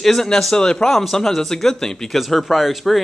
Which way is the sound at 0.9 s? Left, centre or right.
Centre.